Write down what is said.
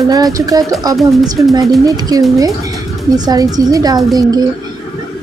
Colour आ चुका है। तो अब हम इसमें मैरिनेट किए हुए ये सारी चीज़ें डाल देंगे।